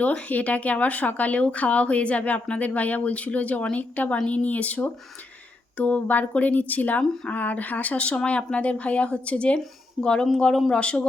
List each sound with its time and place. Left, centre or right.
0.0 s speech: left